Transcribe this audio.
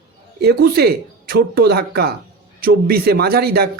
21-এ ছোট্ট ধাক্কা, 24-এ মাঝারি ধাক্কা।